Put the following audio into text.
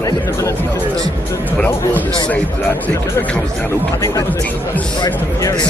Olympic gold medalist, but I'm willing to say that I think if it comes down to who can go the deepest, it's